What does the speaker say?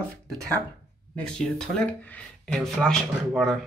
Off the tap next to the toilet and flush all the water.